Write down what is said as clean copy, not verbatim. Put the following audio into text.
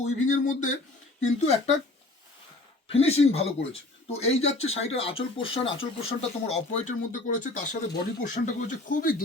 Weaving এর মধ্যে কিন্তু একটা ফিনিশিং ভালো করেছে। তো এই যাচ্ছে শাড়িটার আঁচল পোর্শন। আঁচল পোর্শনটা তোমার অফ হোয়াইটের মধ্যে করেছে, তার সাথে বডি পোর্শনটা করেছে খুবই।